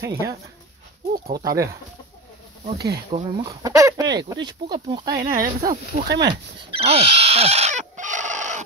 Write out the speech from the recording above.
Hey, hả? Ú, khổ tao đây. Ok, cô phải mất. Ê, cô đi bút cái bút cái này, sao bút cái mà. Ao.